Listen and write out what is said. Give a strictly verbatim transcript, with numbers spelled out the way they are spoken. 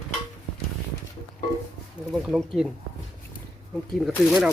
แล้วก็ขนมจีน ขนมจีนก็ซื้อมาแล้ว